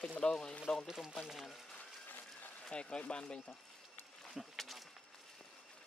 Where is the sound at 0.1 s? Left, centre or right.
Left.